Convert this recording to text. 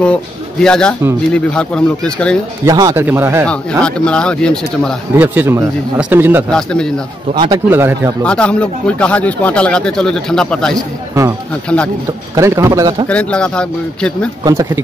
को दिया जाए, बिजली विभाग पर हम लोग केस करेंगे। यहाँ आकर के मरा है? हाँ, यहाँ आकर मरा है, DMCH में मरा है। DMCH में मरा है। रास्ते में जिंदा था? रास्ते में जिंदा था। तो आटा क्यों लगा रहे थे आप लोग? आटा हम लोग कोई कहा जो इसको आटा लगाते चलो जो ठंडा पड़ता है इसलिए। हाँ, ठंडा के। तो करंट कहाँ पर लगा था? करंट लगा था खेत में। कौन सा खेती?